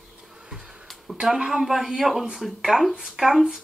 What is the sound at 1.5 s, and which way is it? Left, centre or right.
Speech, centre.